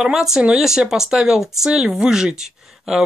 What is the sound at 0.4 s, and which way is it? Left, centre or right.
Speech, right.